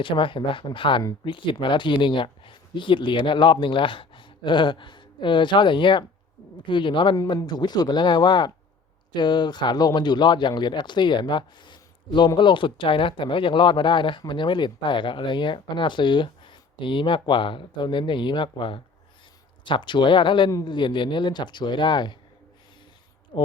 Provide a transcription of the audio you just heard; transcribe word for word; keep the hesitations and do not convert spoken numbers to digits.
ใช่ไหมเห็นไหมมันผ่านวิกฤตมาแล้วทีนึงอะวิกฤตเหรียญเนี่ยรอบนึงแล้ว เออเออชอบอย่างเงี้ย คืออย่างน้อยมันมันถูกพิสูจน์มาแล้วไงว่า เจอขาลงมันอยู่รอดอย่างเหรียญ Axie เห็นปะ ลงมันก็ลงสุดใจนะ แต่มันก็ยังรอดมาได้นะ มันยังไม่เหรียญแตกอะอะไรเงี้ยก็น่าซื้อ อย่างนี้มากกว่าเราเน้นอย่างนี้มากกว่า ฉับฉวยอะถ้าเล่นเหรียญเหรียญนี้เล่นฉับฉวยได้